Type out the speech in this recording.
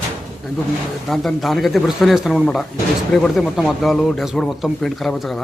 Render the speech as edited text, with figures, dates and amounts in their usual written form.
దానికైతే బ్రష్తోనే వేస్తాను అనమాట. ఇప్పుడు స్ప్రే కొడితే మొత్తం అద్దాలు, డాష్ బోర్డ్ మొత్తం పెయింట్ ఖరాబ్ అవుతుంది కదా.